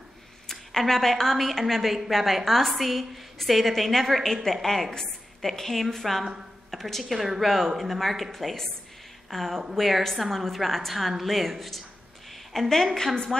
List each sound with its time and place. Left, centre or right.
0.5 s a woman's voice: centre